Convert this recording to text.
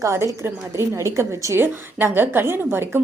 காதலிக்கிற மாதிரி நடிக்க வச்சு நாங்க கல்யாணம் வரைக்கும்.